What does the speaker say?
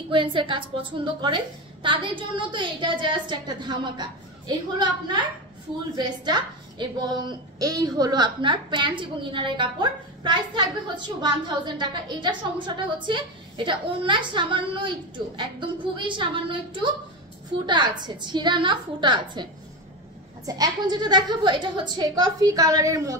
সিকোয়েন্সের কাজ পছন্দ করেন তাদের জন্য তো এটা জাস্ট একটা ধামাকা। এই হলো আপনার ফুল ড্রেসটা এবং এই হলো আপনার প্যান্ট এবং ইনারের কাপড়। প্রাইস থাকবে হচ্ছে 1000 টাকা। এটার সমস্যাটা হচ্ছে এটা ওড়নায় সামান্য একটু, একদম খুবই সামান্য একটু ফুটা আছে, ছিঁড়া না, ফুটা আছে। আচ্ছা, এখন যেটা দেখাবো এটা হচ্ছে কফি কালারের মধ্যে।